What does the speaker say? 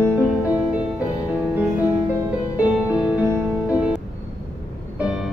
(no speech)